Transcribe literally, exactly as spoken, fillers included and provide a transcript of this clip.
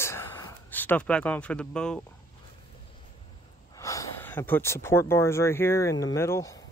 Stuff back on for the boat. I put support bars right here in the middle.